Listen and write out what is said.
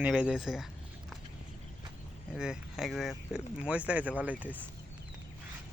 নিয়ে বেজেছে গা। এই যে এক জায়গায় মহিষ লাগাইছে, ভালো হইতেছে।